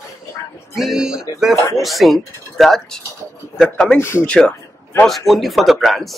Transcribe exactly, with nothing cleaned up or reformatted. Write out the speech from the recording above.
We were foreseeing that the coming future was only for the brands.